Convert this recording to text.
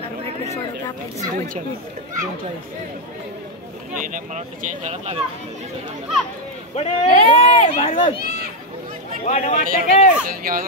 2:40. 2:40. नाही, मला वाटतं चेंज करायलाच लागेल. बाहेर बघ.